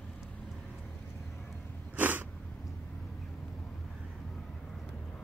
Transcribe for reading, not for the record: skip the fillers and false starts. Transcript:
(no speech)